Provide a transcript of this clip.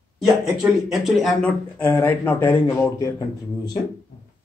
Yeah, actually, I'm not right now telling about their contribution.